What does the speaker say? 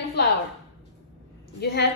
Flour. You have